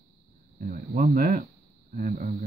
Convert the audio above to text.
Anyway, one there, and I'm going